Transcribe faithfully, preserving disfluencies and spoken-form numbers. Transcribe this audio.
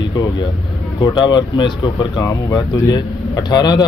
ठीक हो गया। गोटा वर्क में इसके ऊपर काम हुआ है। तो ये अठारह।